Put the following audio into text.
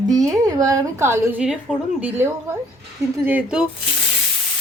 দিয়ে এবার আমি কালো জিরে ফোড়ন দিলেও হয়, কিন্তু যেহেতু।